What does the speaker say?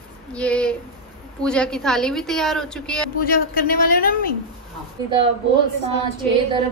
ये पूजा की थाली भी तैयार हो चुकी है। पूजा करने वाले हो ना मम्मी? हाँ। बोल सांचे।